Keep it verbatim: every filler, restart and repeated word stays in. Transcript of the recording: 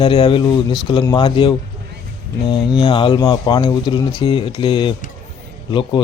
કિનારે આવેલું નિષ્કલંક મહાદેવ ને અહીંયા હાલમાં પાણી ઉતર્યું નથી, એટલે લોકો.